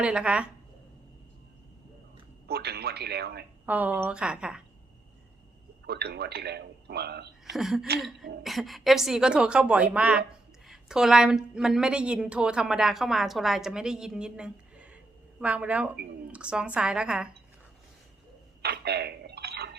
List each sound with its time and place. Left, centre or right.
0.0 s a woman's voice: centre
2.5 s a man's voice: right
3.7 s a woman's voice: centre
5.8 s a man's voice: right
7.5 s a woman's voice: centre
18.6 s a sound: right